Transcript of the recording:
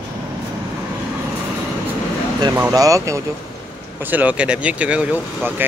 Đây là màu đỏ ớt nha cô chú. Con sẽ lựa cây đẹp nhất cho các cô chú. Và cây.